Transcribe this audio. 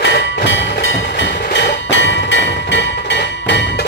(no speech)